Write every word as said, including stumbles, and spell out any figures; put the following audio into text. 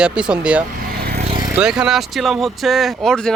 পিছন দিয়া। তো এখানে আসছিলাম হচ্ছে অরিজিনাল।